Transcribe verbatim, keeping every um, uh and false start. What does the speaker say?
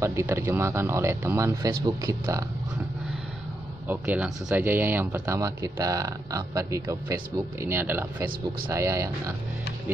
Diterjemahkan oleh teman Facebook kita. Oke, langsung saja ya. Yang pertama kita ah, pergi ke Facebook. Ini adalah Facebook saya ya. Nah, di